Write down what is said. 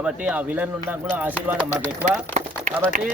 కాబట్టి ఆ విలన్లు ఉన్నా కూడా ఆశీర్వాదం మాకు ఎక్కువ. కాబట్టి.